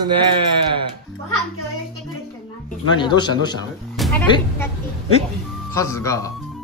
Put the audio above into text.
ね。ご飯共有してくる人います。何？どうしたの？どうしたの？腹減ったって言って。え？カズが。